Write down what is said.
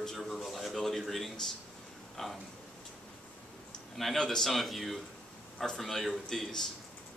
Observer reliability ratings. And I know that some of you are familiar with these.